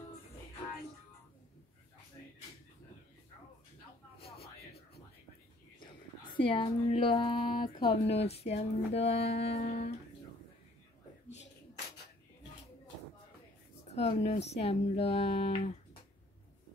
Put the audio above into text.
Siam lua, khawmnu siam lua. Khawmnu siam lua.